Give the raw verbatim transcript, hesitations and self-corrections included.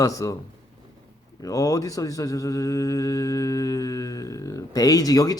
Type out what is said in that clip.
나왔어? 어디 있어, 어디 있어, 어디 있어, basic 여기.